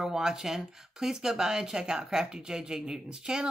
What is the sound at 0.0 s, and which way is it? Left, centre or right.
Speech, centre.